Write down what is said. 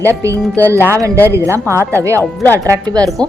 Pink, lavender இதெல்லாம் பார்த்தாவே அவ்வளோ அட்ராக்டிவாக இருக்கும்.